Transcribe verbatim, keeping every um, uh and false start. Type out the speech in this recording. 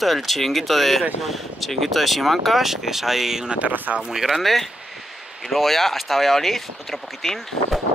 El chiringuito de, chiringuito de Simancas, que es ahí una terraza muy grande. Y luego ya hasta Valladolid, otro poquitín.